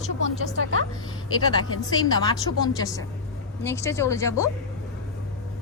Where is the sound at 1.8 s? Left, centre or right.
Centre.